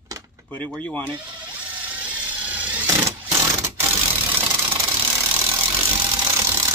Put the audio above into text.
Put it where you want it.